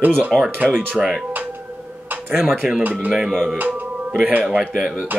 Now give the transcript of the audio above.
It was an R. Kelly track. Damn, I can't remember the name of it. But it had like that